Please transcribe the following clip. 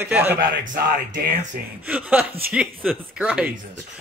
Talk about exotic dancing. Jesus Christ. Jesus.